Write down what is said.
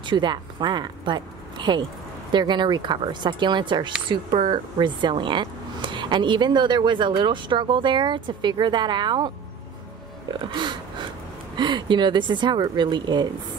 to that plant. But hey, they're gonna recover. Succulents are super resilient. And even though there was a little struggle there to figure that out, you know, this is how it really is.